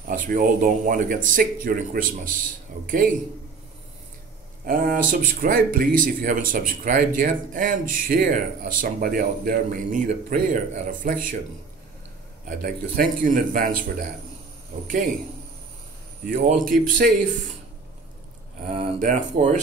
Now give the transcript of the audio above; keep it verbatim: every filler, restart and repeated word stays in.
As we all don't want to get sick during Christmas. Okay. Uh, subscribe, please, if you haven't subscribed yet, and share, as somebody out there may need a prayer, a reflection. I'd like to thank you in advance for that. Okay. You all keep safe. And then, of course,